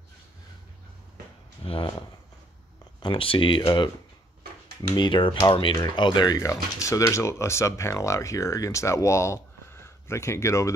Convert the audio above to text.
I don't see a meter, power meter. Oh, there you go. So there's a sub panel out here against that wall, but I can't get over